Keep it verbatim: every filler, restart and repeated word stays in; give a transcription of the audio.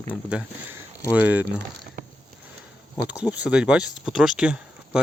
Буде видно. От клуб сидить, бачите, потрошки.